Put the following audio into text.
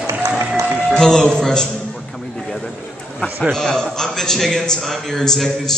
Hello, freshmen. We're coming together. I'm Mitch Higgins. I'm your executive